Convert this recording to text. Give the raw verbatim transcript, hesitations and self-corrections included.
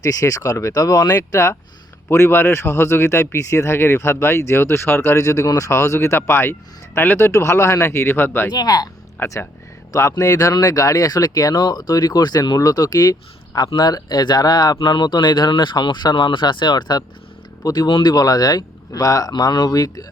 শেষ করবে। তবে অনেকটা পরিবারের সহযোগিতায় পিছিয়ে থাকে রিফাত ভাই। যেহেতু সরকারি যদি কোনো সহযোগিতা পায় তাহলে তো একটু ভালো হয় নাকি রিফাত ভাই? জি হ্যাঁ। আচ্ছা, তো আপনি এই ধরনের গাড়ি আসলে কেন তৈরি করছেন? মূলত কি আপনার এ, যারা আপনার মতন এই ধরনের সমস্যার মানুষ আছে, অর্থাৎ প্রতিবন্ধী বলা যায় বা মানবিক।